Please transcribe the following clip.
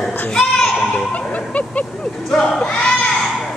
Yeah, like one day.